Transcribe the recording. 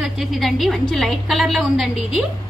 వచ్చేసి ఇదండి, మంచి లైట్ కలర్లో ఉందండి ఇది.